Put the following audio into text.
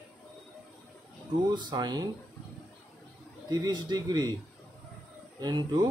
2 sine 30 degree into.